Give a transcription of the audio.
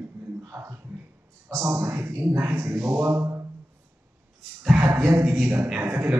من مرحلة الكلية. أصعب من ناحية إيه؟ من ناحية ان هو تحديات جديدة، يعني فاكر.